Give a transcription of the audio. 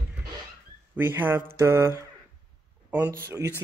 We have the utility.